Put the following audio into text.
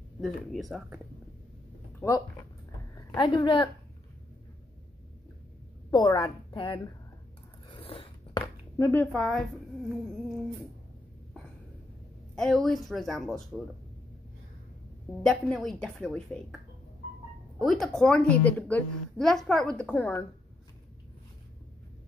This review sucked. Well, I give it a 4 out of 10. Maybe a 5. It at least resembles food. Definitely, definitely fake. At least the corn tasted good. The best part with the corn.